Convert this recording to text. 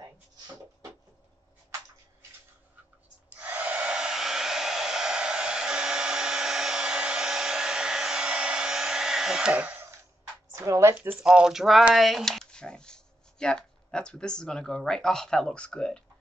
Okay, so we're going to let this all dry. Okay, yep, that's what this is going to go, right? Oh, that looks good.